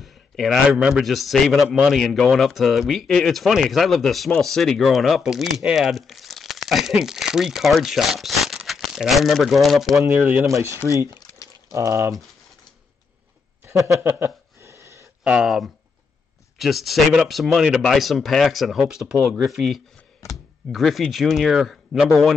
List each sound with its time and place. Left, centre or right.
0.0 s a sound: centre
0.7 s speech: centre
10.1 s speech: right
11.7 s speech: right
14.0 s a sound: right
15.4 s speech: centre